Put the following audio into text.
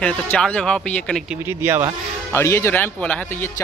तो 4 जगहों पे ये कनेक्टिविटी दिया हुआ है। और ये जो रैंप वाला है तो ये